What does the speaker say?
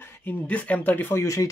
In this M34, usually